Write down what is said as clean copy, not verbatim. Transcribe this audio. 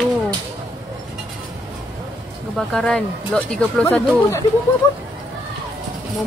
Kebakaran blok 31. Tak ada bomba pun.